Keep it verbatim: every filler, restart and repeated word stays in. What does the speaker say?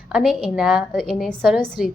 અને એના એને સરસ રીતે.